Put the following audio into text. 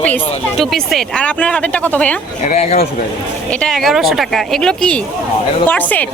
Two piece set. আর আপনার হাতেরটা কত ভাইয়া? এটা 1100 টাকা। এটা 1100 টাকা। এগুলো কি কটসেট?